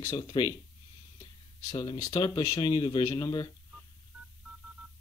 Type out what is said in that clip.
603. So let me start by showing you the version number.